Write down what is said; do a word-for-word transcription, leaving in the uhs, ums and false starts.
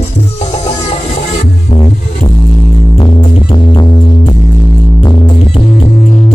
(no speech)